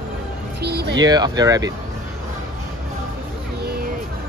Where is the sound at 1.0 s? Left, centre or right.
Centre.